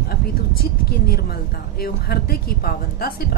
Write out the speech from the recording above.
अपितु चित्त की निर्मलता एवं हृदय की पावनता से।